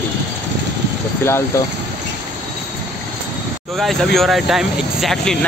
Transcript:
तो फिलहाल तो गाइस अभी हो रहा है टाइम एग्जैक्टली।